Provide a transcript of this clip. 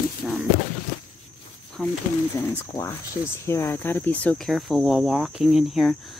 Some pumpkins and squashes here. I gotta be so careful while walking in here.